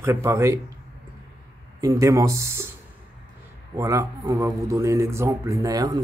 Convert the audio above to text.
Préparer une démos. Voilà, on va vous donner un exemple هنايا.